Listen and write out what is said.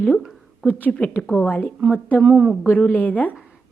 కుచ్చు పెట్టుకోవాలి. మొత్తము ముగ్గురు లేదా.